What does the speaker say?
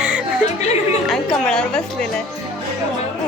आणि कमळावर बसलेला आहे.